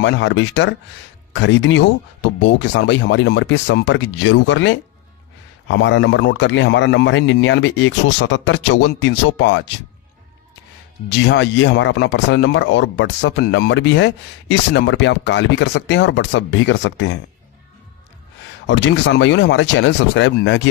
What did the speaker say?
Harvester खरीदनी हो तो वो किसान भाई हमारे नंबर पे संपर्क जरूर कर लें। हमारा नंबर नोट कर लें, हमारा नंबर है 9917754305। जी हाँ, ये हमारा अपना पर्सनल नंबर और व्हाट्सएप नंबर भी है। इस नंबर पे आप कॉल भी कर सकते हैं और व्हाट्सएप भी कर सकते हैं। और जिन किसान भाइयों ने हमारा चैनल सब्सक्राइब न किया।